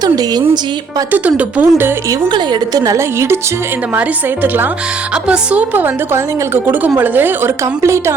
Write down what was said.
துண்டு இஞ்சி, 10 துண்டு பூண்டு இவங்களை எடுத்து நல்லா இடிச்சு இந்த மாதிரி சேர்த்துக்கலாம். அப்போ சூப்பை வந்து குழந்தைங்களுக்கு கொடுக்கும் பொழுது ஒரு கம்ப்ளீட்டான